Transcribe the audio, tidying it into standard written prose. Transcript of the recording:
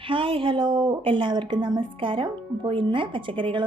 Hi hello എല്ലാവർക്കും നമസ്കാരം. അപ്പോൾ ഇന്ന് പച്ചക്കറികൾ.